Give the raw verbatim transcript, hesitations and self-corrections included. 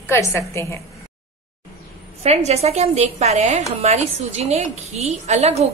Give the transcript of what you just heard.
कर सकते हैं। फ्रेंड, जैसा कि हम देख पा रहे हैं हमारी सूजी ने घी अलग हो।